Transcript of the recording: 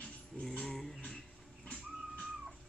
Yan.